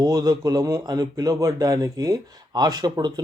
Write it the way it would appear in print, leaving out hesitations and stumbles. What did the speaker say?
బోధకులము అని పిలువబడ్డానికి ఆశపడుతున్న.